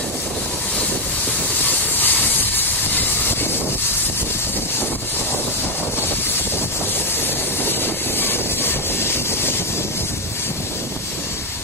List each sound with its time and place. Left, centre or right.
1.6 s train: left
7.6 s vehicle: left